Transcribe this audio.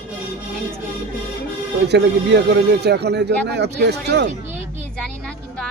ওই ছেলেকে বিয়ে করে নিয়েছে এখন, এই জন্য আজকে এখন বিয়ে এসছো? করেছে কি কি জানি না, কিন্তু।